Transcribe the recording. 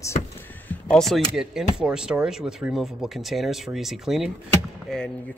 Also, you get in-floor storage with removable containers for easy cleaning, and you